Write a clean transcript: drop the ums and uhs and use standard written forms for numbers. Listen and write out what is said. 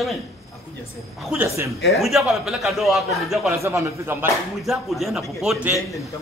Jamani. Hakuja sema. Hakuja sema. Mwijaku amepeleka doo hapo, Mwijaku anasema amefika mbali. Mwijaku hujaenda popote.